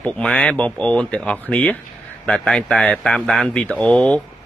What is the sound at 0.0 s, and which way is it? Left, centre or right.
A man's voice, centre.